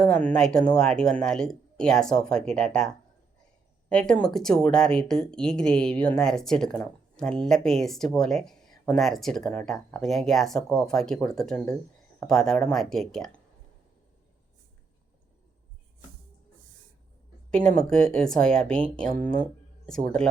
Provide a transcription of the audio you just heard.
നന്നായിട്ടൊന്ന് വാടി വന്നാൽ ഗ്യാസ് ഓഫാക്കിയിടാം കേട്ടോ. എന്നിട്ട് നമുക്ക് ചൂടാറിയിട്ട് ഈ ഗ്രേവി ഒന്ന് അരച്ചെടുക്കണം. നല്ല പേസ്റ്റ് പോലെ ഒന്ന് അരച്ചെടുക്കണം കേട്ടോ. അപ്പോൾ ഞാൻ ഗ്യാസൊക്കെ ഓഫാക്കി കൊടുത്തിട്ടുണ്ട്. അപ്പോൾ അതവിടെ മാറ്റി വയ്ക്കാം. പിന്നെ നമുക്ക് സോയാബീൻ ഒന്ന് ചൂടുള്ള